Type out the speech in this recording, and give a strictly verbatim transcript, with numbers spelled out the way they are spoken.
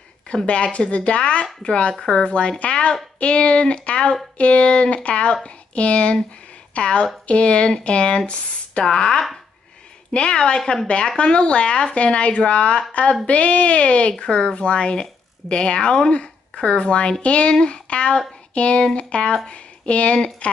Come back to the dot, draw a curved line out, in, out, in, out, in, out, in, and stop. Now I come back on the left and I draw a big curved line down, curved line in, out, in, out, in,